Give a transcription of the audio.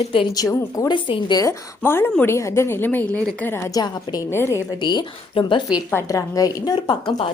தெரிஞ்சும் கூட சேர்ந்து வாழ முடியாத நிலைமையில இருக்க ராஜா அப்படின்னு ரேவதி ரொம்ப ஃபீல் பண்றாங்க. இன்னொரு பக்கம்.